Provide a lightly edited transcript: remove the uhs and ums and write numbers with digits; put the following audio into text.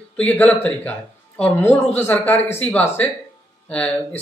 तो ये गलत तरीका है। और मूल रूप से सरकार इसी बात से।